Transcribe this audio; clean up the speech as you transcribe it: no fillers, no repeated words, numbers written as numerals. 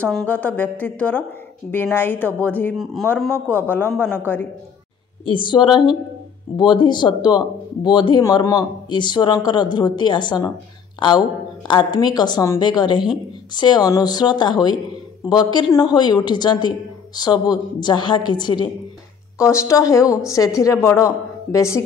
ସଙ୍ଗତ ବ୍ୟକ୍ତିତ୍ୱର ବିନାୟିତ ବୋଧିମର୍ମକୁ ଅବଲମ୍ବନ କରି। ଈଶ୍ୱର ହିଁ ବୋଧିସତ୍ତ୍ୱ, ବୋଧିମର୍ମ ଈଶ୍ୱରଙ୍କର ଧୃତି ଆସନ। ଆଉ ଆତ୍ମିକ ସମ୍ବେଗରେ ହିଁ ସେ ଅନୁସ୍ରୋତା ହୋଇ ବକୀର୍ଣ୍ଣ ହୋଇ ଉଠିଛନ୍ତି ସବୁ ଯାହା କିଛିରେ। କଷ୍ଟ ହେଉ ସେଥିରେ ବଡ଼ ବେଶୀ।